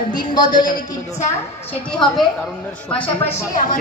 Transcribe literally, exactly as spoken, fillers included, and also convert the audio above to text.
দিন বদলের ইচ্ছা সেটি হবে। পাশাপাশি আমাদের।